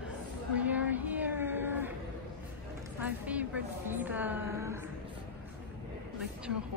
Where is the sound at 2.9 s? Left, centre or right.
Centre.